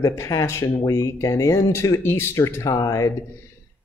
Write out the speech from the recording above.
The Passion Week and into Eastertide.